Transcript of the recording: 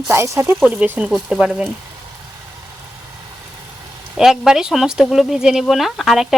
চায়ের সাথে পরিবেশন করতে পারবেন। একবারে সমস্তগুলো ভেজে নেব না, আর একটা।